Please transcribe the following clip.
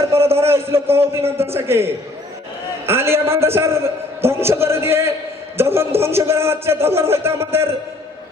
পরে ধরা হয়েছিল কওমি মাদ্রাসাকে। আলিয়া মাদ্রাসার ধ্বংস করে দিয়ে যখন ধ্বংস করা হচ্ছে তখন হয়তো আমাদের।